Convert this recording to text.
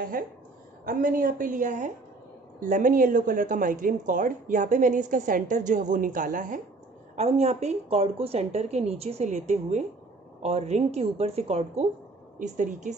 है। अब मैंने यहाँ पे लिया है lemon yellow colour का माइक्रेम कॉर्ड। यहाँ पे मैंने इसका सेंटर जो है वो निकाला है। अब हम यहाँ पे कॉर्ड को सेंटर के नीचे से लेते हुए और रिंग के ऊपर से कॉर्ड को इस तरीके।